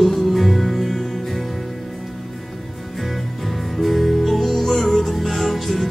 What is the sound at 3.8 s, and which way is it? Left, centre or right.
Music, centre.